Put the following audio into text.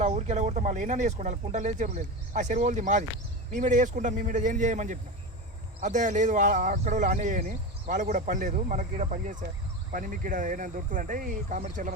ఆ ఊరికి ఎలా కొడితే మళ్ళీ ఏమైనా చేసుకుంటారు, కుంట లేదు, చెరువు లేదు. ఆ చెరువు వాళ్ళది మాది, మేము ఈడ చేసుకుంటాం, మేము ఈడ ఏం చేయమని చెప్పినాం. అదే లేదు, అక్కడ వాళ్ళు అనే చేయని వాళ్ళు కూడా పని లేదు, మనకి ఇక్కడ పని చేసే పని మీకు ఇక్కడ ఏమైనా దొరుకుతుందంటే ఈ కామెర్చర్ల.